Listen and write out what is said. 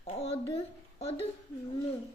Одну.